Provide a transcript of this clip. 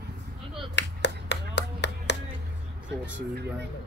4 to.